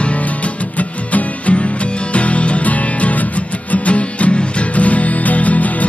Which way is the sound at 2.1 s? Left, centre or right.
Left.